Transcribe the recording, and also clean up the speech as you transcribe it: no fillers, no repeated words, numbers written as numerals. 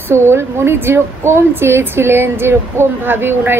Soul. উনি যেরকম চেয়েছিলেন, যেরকম ভাবে ওনার।